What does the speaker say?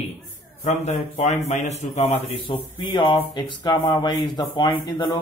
From the point minus 2 comma 3. So P of x comma y is the point in the